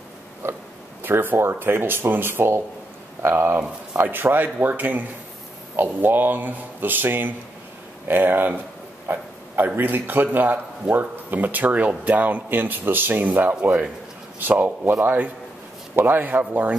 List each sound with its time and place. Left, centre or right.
1.0 s speech: right
9.0 s a sound: right
9.8 s speech: right